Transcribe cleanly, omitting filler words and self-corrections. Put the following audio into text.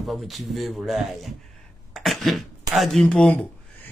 Va mu kiva e Bulaaya. Aji Mpombo.